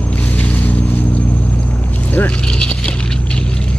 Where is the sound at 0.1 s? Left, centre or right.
Left.